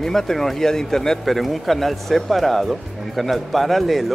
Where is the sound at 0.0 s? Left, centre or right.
Centre.